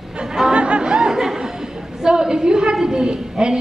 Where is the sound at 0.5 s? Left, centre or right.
Right.